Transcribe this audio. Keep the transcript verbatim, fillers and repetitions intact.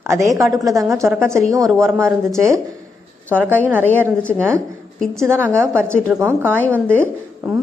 அதே காட்டுக்குள்ளே தாங்க சொரக்காய் செடியும் ஒரு ஓரமாக இருந்துச்சு. சொரக்காயும் நிறைய இருந்துச்சுங்க. பிஞ்சு தான் நாங்கள் பறிச்சிட்டு இருக்கோம். காய் வந்து ரொம்ப.